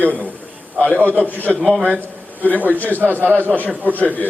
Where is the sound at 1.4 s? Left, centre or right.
Left.